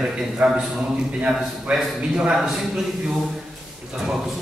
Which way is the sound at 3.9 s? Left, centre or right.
Centre.